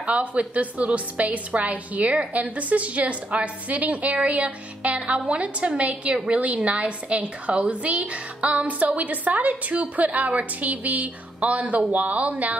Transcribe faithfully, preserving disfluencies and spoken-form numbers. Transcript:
Off with this little space right here, and this is just our sitting area, and I wanted to make it really nice and cozy. Um, so we decided to put our T V on the wall. Now